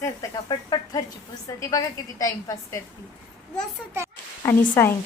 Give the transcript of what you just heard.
करतं का पटपट फरची पुसतं ती बघा किती टाइमपास करते. आणि सायंकाळ.